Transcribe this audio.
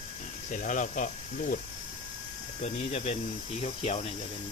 เสร็จแล้วเราก็รูด ตัวนี้จะเป็นสีเขียวๆเนี่ยจะเป็น